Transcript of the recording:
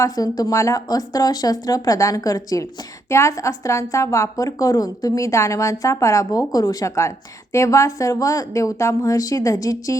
पासून तुम्हाला अस्त्र शस्त्र प्रदान करतील. त्याच अस्त्रांचा वापर करून तुम्ही दानवांचा पराभव करू शकाल. तेव्हा सर्व देवता महर्षी दधीची.